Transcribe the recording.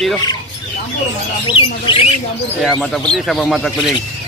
Itu. Campur mata putih, mata kuning campur. Ya, mata putih sama mata kuning.